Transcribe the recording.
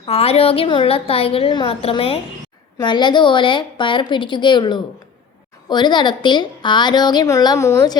ആരോഗ്യമുള്ള തൈകളിൽ മാത്രമേ നല്ലതുപോലെ പയർ പിടിക്കുകയുള്ളൂ. ഒരു തടത്തിൽ ആരോഗ്യമുള്ള 3.